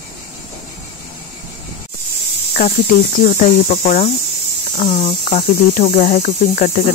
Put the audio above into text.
काफ़ी टेस्टी होता है ये पकौड़ा। काफ़ी लेट हो गया है कुकिंग करते करते।